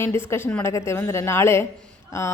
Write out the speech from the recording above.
ಏನು ಡಿಸ್ಕಷನ್ ಮಾಡಕತ್ತೇವಂದ್ರೆ ನಾಳೆ.